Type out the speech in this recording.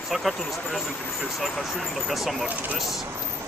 საქართველოს პრეზიდენტი მიხეილ სააკაშვილი უნდა გასამართლდეს.